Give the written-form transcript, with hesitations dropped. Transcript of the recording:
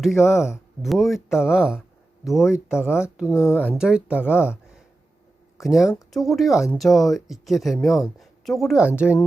우리가 누워 있다가 또는 앉아 있다가 그냥 쪼그려 앉아 있게 되면 쪼그려 앉아 있는